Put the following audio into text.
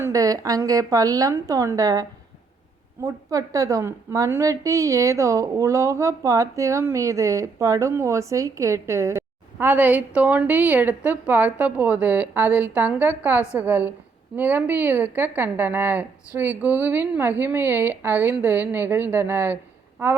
கொண்டு அங்கே பள்ளம் தோண்ட முற்பட்டதும் மண்வெட்டி ஏதோ உலோகப் பாத்திரம் மீது படும் ஓசை கேட்டு அதைத் தோண்டி எடுத்துப் பார்த்தபோது அதில் தங்கக் காசுகள் நிரம்பியிருக்கக் கண்டனர். ஸ்ரீ குருவின் மகிமையை அறிந்து நெகிழ்ந்தனர்.